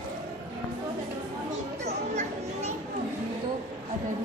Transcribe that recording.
Itu ada.